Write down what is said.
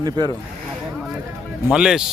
నీ పేరు? మల్లేష్.